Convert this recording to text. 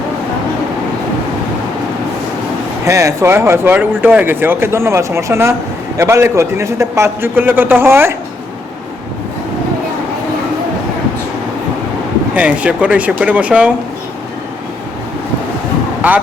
হ্যাঁ, 6 হয়, 6 উল্টো হয়ে গেছে। ওকে, ধন্যবাদ, সমস্যা না। এবার লেখো, 3-এর সাথে 5 যোগ করলে কত হয়? হ্যাঁ, হিসেব করো, হিসেব করে বসাও। 8।